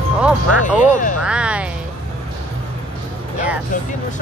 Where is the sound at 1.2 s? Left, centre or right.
Centre.